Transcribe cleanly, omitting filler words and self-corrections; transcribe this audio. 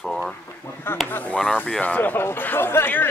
Far. 1 RBI.